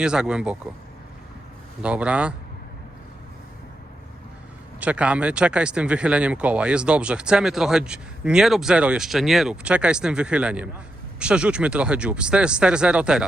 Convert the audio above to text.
Nie za głęboko. Dobra. Czekamy, czekaj z tym wychyleniem koła. Jest dobrze. Chcemy trochę. Nie rób zero jeszcze, nie rób. Czekaj z tym wychyleniem. Przerzućmy trochę dziób. Ster zero teraz.